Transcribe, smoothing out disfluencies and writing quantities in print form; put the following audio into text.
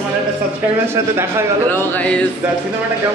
আমার একটা সাবস্ক্রাইবারের সাথে দেখা গেল। হ্যালো গাইস, সিনেমাটা কেমন?